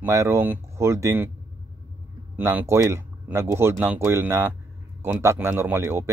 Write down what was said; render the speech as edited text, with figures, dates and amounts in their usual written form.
Mayroong holding ng coil, nag-hold ng coil na contact na normally open.